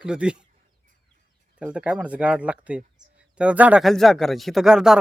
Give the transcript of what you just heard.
ती त्याला तर काय म्हणायचं, गाड लागते त्याला. झाडाखाली जाग करायची इथं गाड दार.